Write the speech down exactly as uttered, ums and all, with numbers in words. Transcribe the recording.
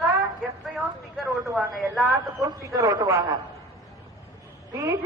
எப்பயும் ஸ்டிக்கர் ஓட்டுவாங்க, எல்லாத்துக்கும் ஸ்டிக்கர் ஓட்டுவாங்க.